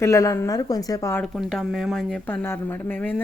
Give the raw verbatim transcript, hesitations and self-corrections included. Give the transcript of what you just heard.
పిల్లలు అన్నారు కొంతసేపు ఆడుకుంటాం మేము అని చెప్పి అన్నారు అనమాట. మేమేంటంటే.